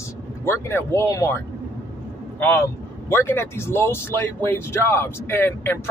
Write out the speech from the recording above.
Working at Walmart, working at these low slave wage jobs and